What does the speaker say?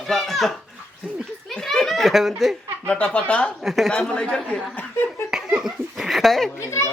काय म्हणते? नटापटा काय मला विचार की. काय?